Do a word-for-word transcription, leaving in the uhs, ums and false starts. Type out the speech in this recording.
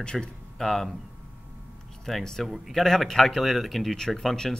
Trig um, things. So you got to have a calculator that can do trig functions.